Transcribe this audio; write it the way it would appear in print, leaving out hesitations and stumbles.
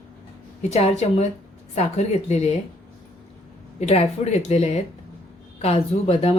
ही 4 चम्मच साखर घेतलेली आहे. हे ड्रायफ्रूट घेतलेले आहेत, काजू, बदाम.